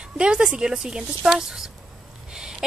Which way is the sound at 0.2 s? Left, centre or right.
Centre.